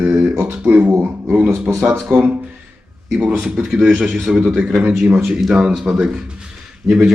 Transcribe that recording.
odpływu równo z posadzką i po prostu płytki dojeżdżacie sobie do tej krawędzi i macie idealny spadek. Nie będzie.